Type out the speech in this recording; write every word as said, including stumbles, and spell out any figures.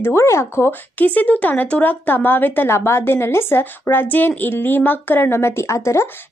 ධුරයක් හෝ කිසිදු තනතුරක් තමා වෙත ලබා දෙන ලෙස රජයෙන් ඉල්ලීමක් කර නොමැති අතර.